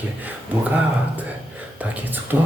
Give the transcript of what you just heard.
Bogate, takie cudowne.